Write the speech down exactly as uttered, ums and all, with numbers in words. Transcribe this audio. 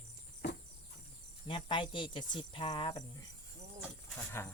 เนี่ยไปเจจะสิทธาบัดนี้ ฮ่า